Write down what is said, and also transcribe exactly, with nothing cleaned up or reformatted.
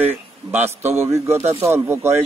বাস্তব অভিজ্ঞতা তো অল্প কয়েক।